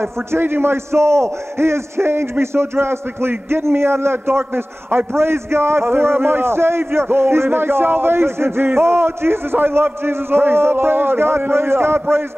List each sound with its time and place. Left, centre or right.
0.0 s a man's voice: right